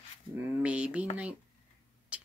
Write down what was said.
Maybe 19.